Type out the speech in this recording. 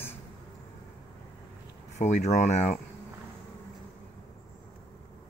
Fully drawn out.